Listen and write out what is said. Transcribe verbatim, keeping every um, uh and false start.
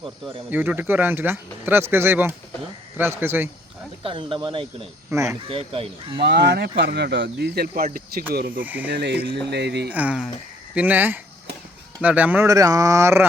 യൂട്യൂബിലേക്ക് പറയാൻ പറ്റില്ല. എത്ര സബ്സ്ക്രൈബ് ആയി ഇപ്പോൾ? എത്ര സബ്സ്ക്രൈബ് ആയി? അത് കണ്ടമാനായിക്കണേ, കേക്കായിന്. മാനെ പറഞ്ഞോട്ടോ, ഇത് ചിലപ്പോ അടിച്ചു കേറും തൊപ്പിന്റെ ലൈവിൽ ലൈവ്. ആ, പിന്നെ എന്താ, നമ്മളിവിടെ ഒരു ആറ്.